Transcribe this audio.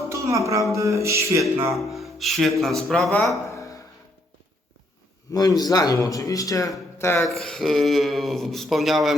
To naprawdę świetna, świetna sprawa. Moim zdaniem oczywiście, tak jak wspomniałem.